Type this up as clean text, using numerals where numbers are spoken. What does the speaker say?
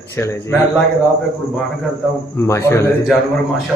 चले जी। मैं अल्लाह के राह पे कुर्बान करता हूँ। और मेरे जानवर माशा।